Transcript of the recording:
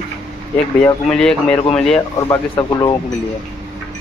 एक भैया को मिली है, एक मेरे को मिली है और बाकी सबको लोगों को मिली है।